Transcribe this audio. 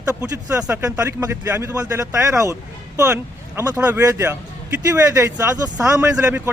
आता पुढची सरकारने तारीख मागितली, आम्ही तुम्हाला द्यायला तयार आहोत, पण आम्हाला थोडा वेळ द्या. किती वेळ द्यायचा? आज 6 महिने झाले आम्ही.